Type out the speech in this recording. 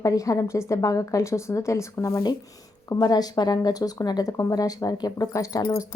పరిహారం చేస్తే బాగా కలిసి వస్తుందో తెలుసుకుందామండి. కుంభరాశి పరంగా చూసుకున్నట్టయితే కుంభరాశి వారికి ఎప్పుడు కష్టాలు వస్తాయి.